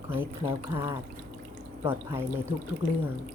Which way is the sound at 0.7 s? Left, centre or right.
Right.